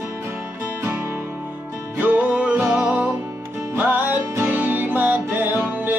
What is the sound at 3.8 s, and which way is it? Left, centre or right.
Music, right.